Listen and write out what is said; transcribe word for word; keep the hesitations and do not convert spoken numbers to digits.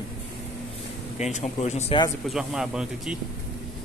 O que a gente comprou hoje no Ceasa, depois vou arrumar a banca aqui.